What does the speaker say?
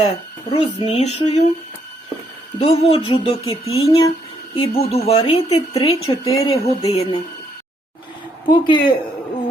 Розмішую, доводжу до кипіння і буду варити 3-4 години. Поки